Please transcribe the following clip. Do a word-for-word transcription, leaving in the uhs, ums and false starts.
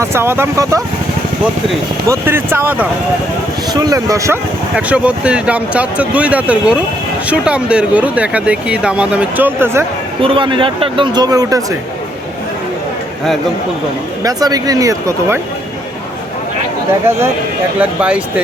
চাওয়া দাম কত? বত্রিশ। বত্রিশ চাওয়া দাম। শুনলেন দর্শক, একশো বত্রিশ দাম চাচ্ছে, দুই দাঁতের গরু, সুটামদের গরু। দেখা দেখি দামাদামি চলতেছে। কুরবানির হাটটা একদম জমে উঠেছে। হ্যাঁ, একদম ফুল জমা। বেচা বিক্রি নিয়ত কত ভাই? দেখা যাক, এক লাখ বাইশ।